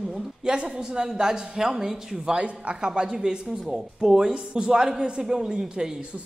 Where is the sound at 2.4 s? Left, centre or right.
Right.